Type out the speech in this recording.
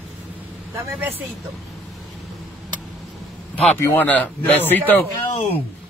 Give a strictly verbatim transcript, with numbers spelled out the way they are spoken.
Dame besito. Pop, you want a besito? No.